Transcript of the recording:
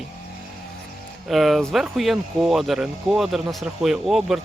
Зверху є енкодер. Енкодер у нас рахує оберт.